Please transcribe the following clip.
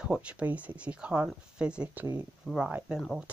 Touch basics. You can't physically write them or